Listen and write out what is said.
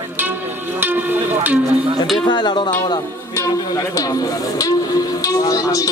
Empieza el Aarón ahora.